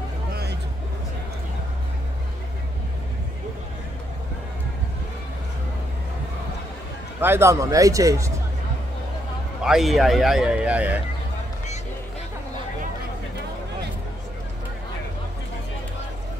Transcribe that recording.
Hai, da, mami, aici ești. Ai, ai, ai, ai, ai, ai.